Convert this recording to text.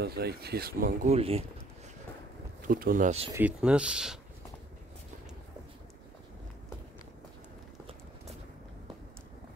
Зайти смогу ли? Тут у нас фитнес.